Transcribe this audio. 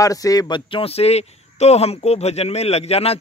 से, बच्चों से, तो हमको भजन में लग जाना।